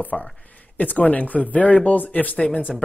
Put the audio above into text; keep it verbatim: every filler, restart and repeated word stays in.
Far. It's going to include variables, if statements, and